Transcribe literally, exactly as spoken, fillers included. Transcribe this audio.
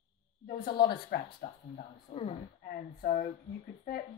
There was a lot of scrap stuff from Dinosaur Mm. Cove, and so you could.